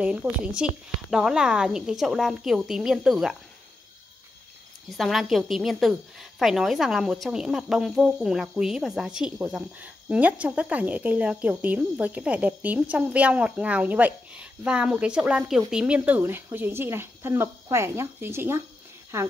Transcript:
Đến cô chú anh chị, đó là những cái chậu lan kiều tím yên tử ạ. Dòng lan kiều tím yên tử phải nói rằng là một trong những mặt bông vô cùng là quý và giá trị của dòng nhất trong tất cả những cây kiều tím, với cái vẻ đẹp tím trong veo ngọt ngào như vậy. Và một cái chậu lan kiều tím yên tử này cô chú anh chị này, thân mập khỏe nhá chú anh chị nhá. Hàng.